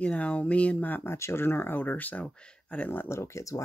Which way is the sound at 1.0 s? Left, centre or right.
Left.